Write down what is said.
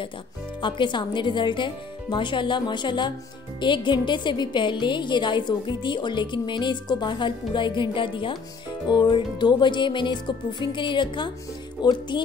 था। आपके सामने रिज़ल्ट है, माशाल्लाह माशाल्लाह। 1 घंटे से भी पहले ये राइस हो गई थी और लेकिन मैंने इसको बहरहाल पूरा 1 घंटा दिया और 2 बजे मैंने इसको प्रूफिंग के लिए रखा और 3।